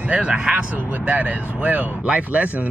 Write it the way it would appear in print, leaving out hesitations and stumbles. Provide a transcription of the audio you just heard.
There's a hassle with that as well. Life lessons,